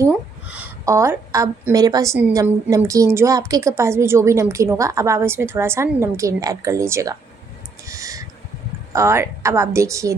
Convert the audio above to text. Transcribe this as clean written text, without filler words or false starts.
हूँ। और अब मेरे पास नमकीन जो है, आपके पास भी जो भी नमकीन होगा, अब आप इसमें थोड़ा सा नमकीन ऐड कर लीजिएगा। और अब आप देखिए।